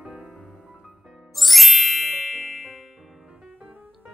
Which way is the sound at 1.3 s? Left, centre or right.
Centre.